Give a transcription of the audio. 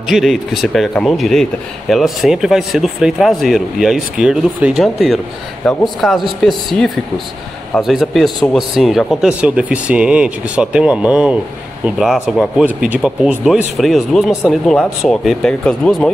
Direita, que você pega com a mão direita, ela sempre vai ser do freio traseiro e a esquerda do freio dianteiro. Em alguns casos específicos, às vezes a pessoa assim, já aconteceu deficiente, que só tem uma mão, um braço, alguma coisa, pedir para pôr os dois freios, as duas maçanetas de um lado só, que aí pega com as duas mãos.